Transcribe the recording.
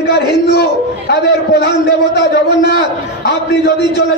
হিন্দু, তাদের প্রধান দেবতা জগন্নাথ। আপনি যদি চলে